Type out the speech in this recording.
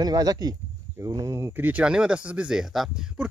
Animais aqui. Eu não queria tirar nenhuma dessas bezerras, tá? Por